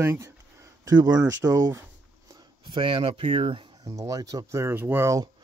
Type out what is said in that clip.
Sink, two burner stove, fan up here, and the lights up there as well.